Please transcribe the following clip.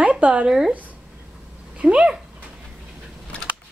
Hi, Butters. Come here.